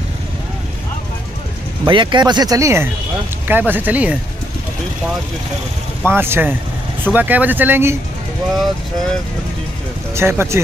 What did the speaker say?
भैया कै बसें चली हैं? कै बसें चली हैं? अभी 5 या 6 बजे। 5-6। सुबह कै बजे चलेंगी? सुबह 6:25 से। 6:25।